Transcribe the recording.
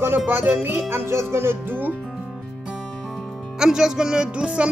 Gonna bother me. I'm just gonna do some.